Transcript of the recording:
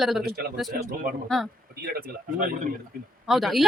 ಹಾ. ಹೌದಾ? ಇಲ್ಲ.